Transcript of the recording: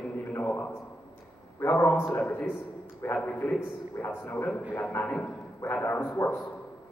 Didn't even know about. We have our own celebrities. We had WikiLeaks, we had Snowden, we had Manning, we had Aaron Swartz.